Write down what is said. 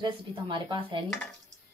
Recipe तो हमारे पास है नहीं।